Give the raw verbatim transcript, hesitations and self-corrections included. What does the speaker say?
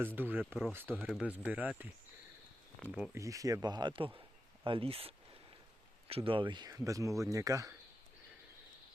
Дуже просто гриби збирати, бо їх є багато, а ліс чудовий, без молодняка.